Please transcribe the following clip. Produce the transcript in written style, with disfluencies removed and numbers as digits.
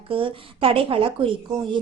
தடைகளை குறிக்கும்.